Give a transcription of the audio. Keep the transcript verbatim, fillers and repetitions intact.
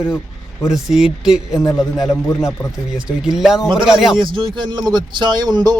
ഒരു ഒരു സീറ്റ് എന്നുള്ളത് നിലമ്പൂരിനപ്പുറത്ത് വി എസ് ജോയ്ക്ക് ഇല്ല എന്ന് മൂപ്പർക്ക് അറിയാം. വി എസ് ജോയ്ക്ക് അതിനുള്ള മുഖച്ഛായ ഉണ്ടോ?